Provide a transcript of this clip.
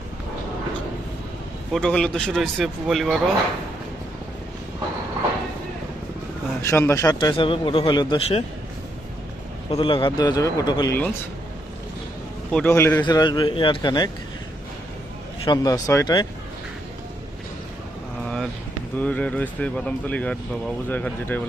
পটুয়াখালীর উদ্দেশ্যে রয়েছে পূবালী 12, সন্ধ্যা 7টায় হিসাবে পটুয়াখালীর উদ্দেশ্যে ফতুল্লা ঘাট ধরে যাবে পটুয়াখালী লঞ্চ। পটুয়াখালী থেকে ছেড়ে আসবে এয়ার কানেক্ট সন্ধ্যা 6টায়। আর দূরে রয়েছে বাদামতলী ঘাট বা বাবুজার ঘাট যেটাই বলে।